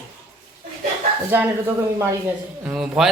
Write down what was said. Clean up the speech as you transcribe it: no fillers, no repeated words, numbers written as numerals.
ও জানে তো তোকে আমি মারি গেছে। ভয়।